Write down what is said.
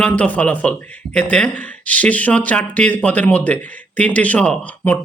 চূড়ান্ত ফলাফল। এতে শীর্ষ চারটি পদের মধ্যে তিনটি সহ মোট।